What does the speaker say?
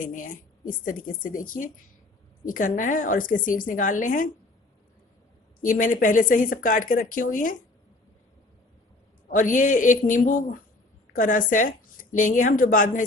लेने हैं। इस तरीके से देखिए ये करना है और इसके सीड्स निकालने हैं। ये मैंने पहले से ही सब काट के रखी हुई है। और ये एक नींबू का रस है, लेंगे हम जो बाद में।